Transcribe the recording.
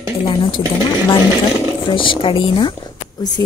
ఎలానో చూద్దామా. 1 cup fresh కడిగిన ఉసిరి.